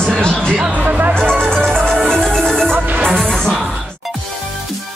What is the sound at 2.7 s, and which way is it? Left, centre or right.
Music, right.